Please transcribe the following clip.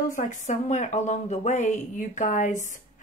Feels like somewhere along the way, you guys